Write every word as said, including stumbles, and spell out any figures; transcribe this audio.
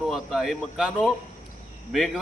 હતા. એ મકાનો મેઘ.